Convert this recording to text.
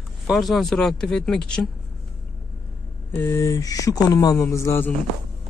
Far sensörü aktif etmek için şu konumu almamız lazım.